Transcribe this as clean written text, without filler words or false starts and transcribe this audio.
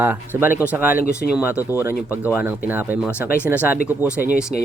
Subalit kung sakaling gusto nyo matutunan yung paggawa ng tinapay mga sangkay, sinasabi ko po sa inyo is ngayon.